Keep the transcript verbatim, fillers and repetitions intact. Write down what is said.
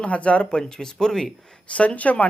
हजार पंचवीस पूर्वी संच.